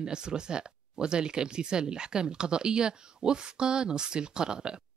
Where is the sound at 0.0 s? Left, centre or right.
Right.